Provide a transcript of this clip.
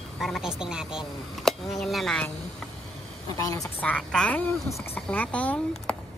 Para matesting natin. Ngayon naman, ito tayo ng saksakan. Isaksak natin.